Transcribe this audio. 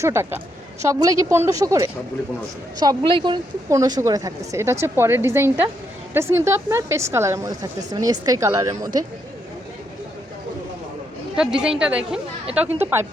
টাকা। সবগুলোই কি 1500 করে? সবগুলি 1500 টাকা। সবগুলোই করে 1500 করে থাকতেছে। এটা হচ্ছে পরের ডিজাইনটা। এটা কিন্তু আপনার পেস্ট কালারের মধ্যে থাকতেছে, মানে স্কাই কালারের মধ্যে। এটার ডিজাইনটা দেখেন, এটাও কিন্তু পাইপ।